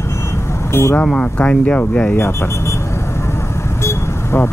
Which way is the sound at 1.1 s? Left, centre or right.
Centre.